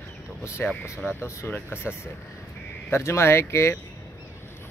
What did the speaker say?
तो उससे आपको सुनाता हूँ सूरह क़सस से। तर्जुमा है कि।